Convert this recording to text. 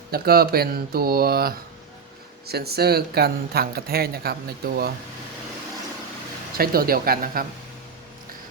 แล้วก็เป็นตัว เซ็นเซอร์กันถังกระแทกนะครับ ในตัว ใช้ตัวเดียวกันนะครับ